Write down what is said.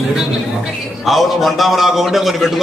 అవును, వంటామ రాకుంటే కొన్ని పెట్టుకో.